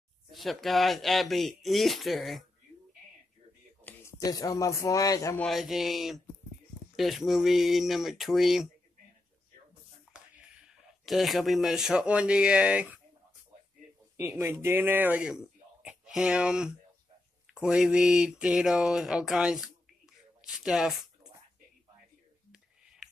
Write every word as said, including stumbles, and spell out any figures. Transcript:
What's up, guys? Happy Easter. This on my phone. I'm watching this movie number three. This gonna be my short one today. Eat my dinner, like ham, gravy, potatoes, all kinds of stuff.